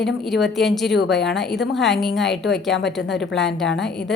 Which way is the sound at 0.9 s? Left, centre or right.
Left.